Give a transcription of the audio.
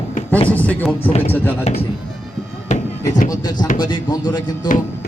25 থেকে শুভেচ্ছা জানাচ্ছি। ইতিমধ্যে সাংবাদিক বন্ধুরা কিন্তু।